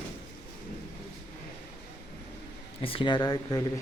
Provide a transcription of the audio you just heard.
Eskiler böyle bir.